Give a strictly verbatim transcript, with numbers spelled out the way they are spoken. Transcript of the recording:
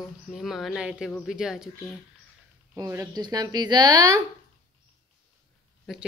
मेहमान आए थे वो भी जा चुके हैं। और अब्दुल सलाम प्लीज़।